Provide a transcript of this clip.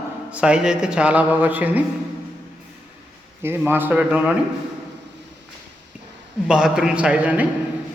Size అయితే చాలా బాగా వచ్చింది. ఇది మాస్టర్ బెడ్రూమ్లోని బాత్రూమ్ సైజ్ అండి.